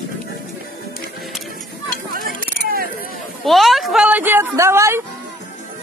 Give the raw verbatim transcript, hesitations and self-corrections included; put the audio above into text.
Ох, молодец, давай.